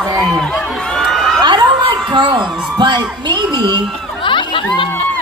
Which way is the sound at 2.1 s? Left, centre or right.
Right.